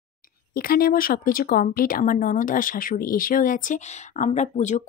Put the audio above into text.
এখানে আমার সব কিছু কমপ্লিট। আমার ননদ আর শাশুড়ি এসেও গেছে। আমরা পুজো।